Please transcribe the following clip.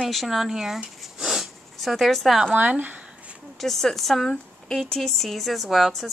Information on here. So there's that one. Just some ATCs as well. It says